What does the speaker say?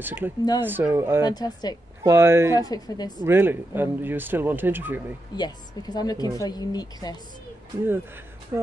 Basically. No. So fantastic. Why? Perfect for this. Really? And you still want to interview me? Yes, because I'm looking for uniqueness. Yeah.